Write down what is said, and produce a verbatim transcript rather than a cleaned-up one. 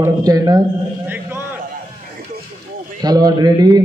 বাড়াতে চাই না। খেলোয়াড় রেডি।